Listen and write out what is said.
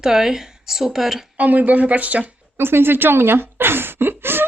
Tutaj. Super. O mój Boże, patrzcie. Już mi się ciągnie.